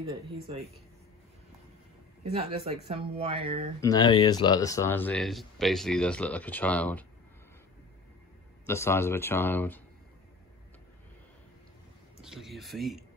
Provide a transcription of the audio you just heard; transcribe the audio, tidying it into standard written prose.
That he's like, he's not just like some wire. No, he is like the size. He is basically does look like a child. The size of a child. Just look at your feet.